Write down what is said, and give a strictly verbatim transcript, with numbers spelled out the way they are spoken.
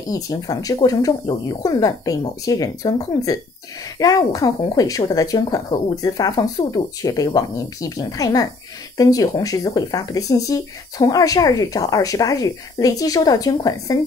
疫情防治过程中，由于混乱被某些人钻空子。然而，武汉红会收到的捐款和物资发放速度却被网民批评太慢。根据红十字会发布的信息，从二十二日到二十八日，累计收到捐款三。